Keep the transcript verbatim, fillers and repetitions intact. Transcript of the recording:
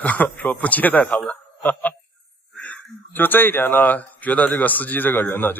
说不接待他们。就这一点呢，觉得这个司机这个人呢。